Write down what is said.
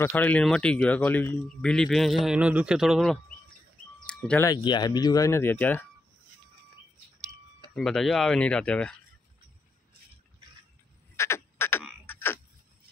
ખડેલીને મટી ગયો. એક ઓલી ભીલી ભેંસ છે એનો દુખે થોડો થોડો જલાઈ ગયા છે, બીજું કાંઈ નથી અત્યારે. બધા જો આવે નિરાતે હવે.